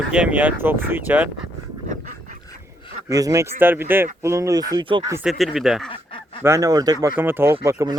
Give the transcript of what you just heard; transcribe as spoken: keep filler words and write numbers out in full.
Yem yer, çok su içer. Yüzmek ister, bir de bulunduğu suyu çok pisletir bir de. Ben de ördek bakımı, tavuk bakımından.